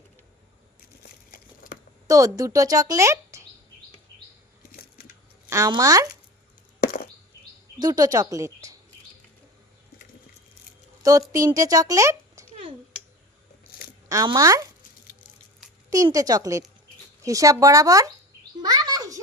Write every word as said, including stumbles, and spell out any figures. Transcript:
তোর দুটো চকলেট, আমার দুটো চকলেট। তোর তিনটে চকলেট, আমার তিনটে চকলেট। হিসাব বরাবর। বাবা।